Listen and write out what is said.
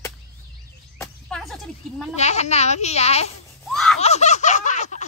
ป้าจะได้กินมันเนาะ ยายหันหน้ามาพี่ยาย